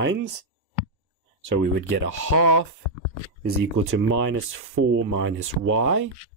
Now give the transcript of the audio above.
So we would get a half is equal to minus 4 minus y.